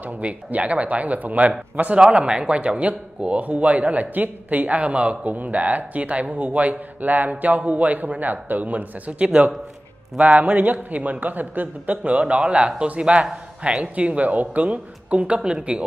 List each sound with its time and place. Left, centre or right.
0.0 s a man's voice: right